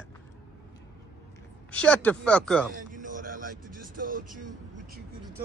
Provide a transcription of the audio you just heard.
Shut the fuck up. You know what I like to just told you? What you could have told.